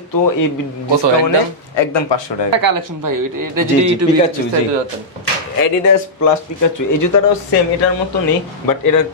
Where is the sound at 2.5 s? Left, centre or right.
Right.